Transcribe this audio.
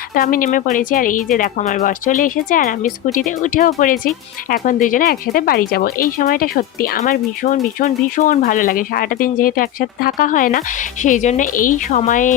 তো আমি নেমে পড়েছি, আর এই যে দেখো আমার বর চলে এসেছে, আর আমি স্কুটিতে উঠেও পড়েছি। এখন দুজনে একসাথে বাড়ি যাব। এই সময়টা সত্যি আমার ভীষণ ভীষণ ভীষণ ভালো লাগে। সারাটা দিন যেহেতু একসাথে থাকা হয় না, সেই জন্য এই সময়ে।